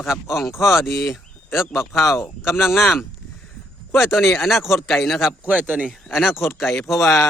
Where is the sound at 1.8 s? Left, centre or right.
Left.